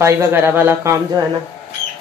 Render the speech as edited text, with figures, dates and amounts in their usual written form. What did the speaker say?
सफाई वगैरह वाला काम जो है ना।